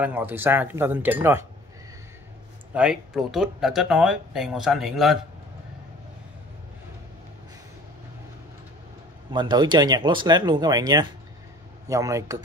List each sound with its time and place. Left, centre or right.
0.0 s speech: centre
2.7 s speech: centre
9.3 s speech: centre